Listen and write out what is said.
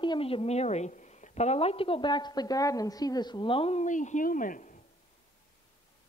The image of Mary, but I like to go back to the garden and see this lonely human.